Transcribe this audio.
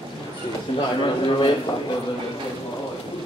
No, non.